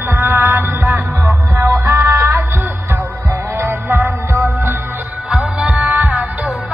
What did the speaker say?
ສານບ້ານຂອງເຮົາ ອາຊີບເກົ່າແຕ່ນານດົນ ເອົາໜ້າສູ້